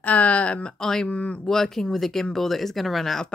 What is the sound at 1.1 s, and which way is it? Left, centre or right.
Speech, left.